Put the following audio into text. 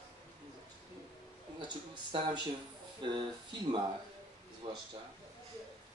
Znaczy, staram się w filmach zwłaszcza.